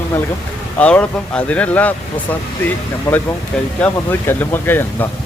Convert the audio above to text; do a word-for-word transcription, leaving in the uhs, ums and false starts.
നൽകും. അതോടൊപ്പം അതിനെല്ലാം പ്രസക്തി, നമ്മളിപ്പം കഴിക്കാൻ വന്നത് കല്ലുമ്മക്കായ എന്താ.